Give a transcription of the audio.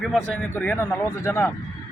ಭೀಮಾ ಸೈನಿಕರು ಏನೋ 40 ಜನ.